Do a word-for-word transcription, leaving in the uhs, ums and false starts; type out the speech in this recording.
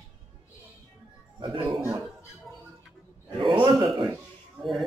Cadê o monte? É outro, Antônio? É.